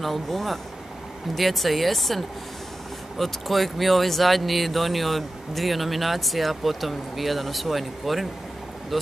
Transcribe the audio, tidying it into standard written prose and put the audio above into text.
Albuma Djeca i jesen, od kojeg mi je ovaj zadnji donio dvije nominacije, a potom jedan osvojeni Porin.